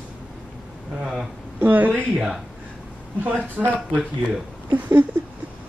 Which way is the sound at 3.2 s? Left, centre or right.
Right.